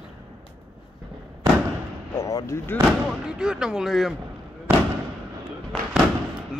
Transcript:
Oh, die duurt nog wel even.